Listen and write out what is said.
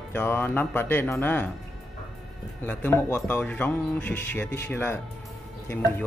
Cov nab pas dej no na, lawv twb muab ua tau zoo siav siav tib si lawm, ces mus yuav.